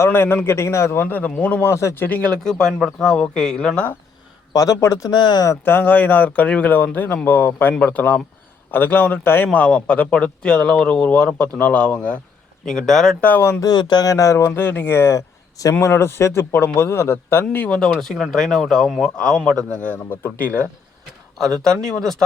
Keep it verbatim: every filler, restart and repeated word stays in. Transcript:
காரணம் என்னென்னு கேட்டிங்கன்னா, அது வந்து அந்த மூணு மாத செடிங்களுக்கு பயன்படுத்தினா ஓகே. இல்லைன்னா பதப்படுத்தின தேங்காய் நார் கழிவுகளை வந்து நம்ம பயன்படுத்தலாம். அதுக்கெலாம் வந்து டைம் ஆகும். பதப்படுத்தி அதெல்லாம் ஒரு ஒரு வாரம் பத்து நாள் ஆகுங்க. நீங்கள் டைரெக்டாக வந்து தேங்காய் நார் வந்து நீங்கள் செம்மண்ணோட சேர்த்து போடும்போது அந்த தண்ணி வந்து அவ்வளோ சீக்கிரம் ட்ரைன் அவுட் ஆக ஆக மாட்டேங்குதுங்க நம்ம தொட்டியில். அது தண்ணி வந்து.